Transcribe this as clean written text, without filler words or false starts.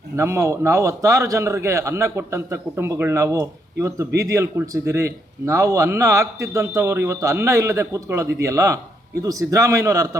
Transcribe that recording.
ನಾವು ಹತ್ತಾರು ಜನರಿಗೆ ಅನ್ನ ಕೊಟ್ಟಂಥ ಕುಟುಂಬಗಳು ನಾವು ಇವತ್ತು ಬೀದಿಯಲ್ಲಿ ಕುಳ್ಸಿದ್ದೀರಿ. ನಾವು ಅನ್ನ ಹಾಕ್ತಿದ್ದಂಥವ್ರು ಇವತ್ತು ಅನ್ನ ಇಲ್ಲದೆ ಕೂತ್ಕೊಳ್ಳೋದಿದೆಯಲ್ಲ, ಇದು ಸಿದ್ದರಾಮಯ್ಯನವ್ರು ಅರ್ಥ.